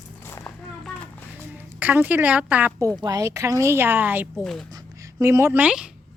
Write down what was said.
ครั้งที่แล้วตาปลูกไว้ ครั้งนี้ยายปลูก มีมดไหม?